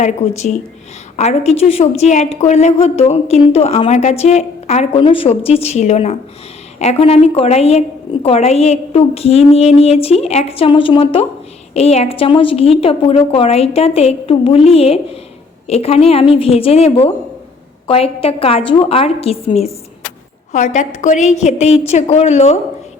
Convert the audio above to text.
কুচি। আরও কিছু সবজি অ্যাড করলে হতো, কিন্তু আমার কাছে আর কোনো সবজি ছিল না। এখন আমি কড়াইয়ে একটু ঘি নিয়ে নিয়েছি 1 চামচ মতো। এই 1 চামচ ঘিটা পুরো কড়াইটাতে একটু বুলিয়ে এখানে আমি ভেজে নেব কয়েকটা কাজু আর কিশমিশ। হঠাৎ করেই খেতে ইচ্ছে করলো।